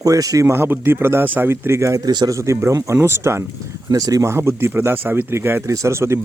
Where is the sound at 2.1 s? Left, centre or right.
Right.